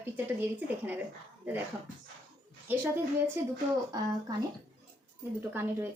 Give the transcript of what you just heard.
পিকচারটা দিয়ে দিচ্ছি, দেখে নেবে। তো দেখো, এর সাথে রয়েছে দুটো কানে, দুটো কানে রয়েছে।